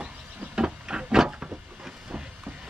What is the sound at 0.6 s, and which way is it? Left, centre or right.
Printer, centre.